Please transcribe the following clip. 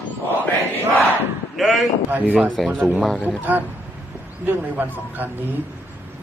นี่เรื่องแสงสูงมากนะ ทุกท่าน เนื่องในวันสำคัญนี้